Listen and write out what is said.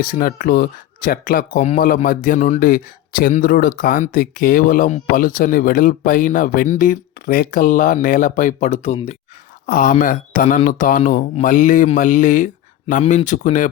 వేసినట్లు చెట్ల కొమ్మల మధ్య నుండి చంద్రుడి కాంతి కేవలం పలుచని వెడల్పైన వెండి రేఖల్లా నేలపై పడుతుంది. ఆమె తనను తాను మళ్ళీ మళ్ళీ నమ్మించుకునే.